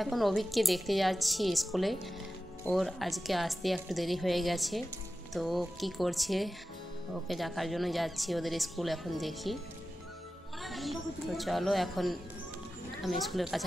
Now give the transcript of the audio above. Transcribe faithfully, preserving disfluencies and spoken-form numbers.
এখন অভিককে দেখতে যাচ্ছি স্কুলে। ওর আজকে আসতে একটু দেরি হয়ে গেছে, তো ও কী করছে ওকে দেখার জন্য যাচ্ছি ওদের স্কুল এখন দেখি। তো চলো এখন আমি স্কুলের কাছে।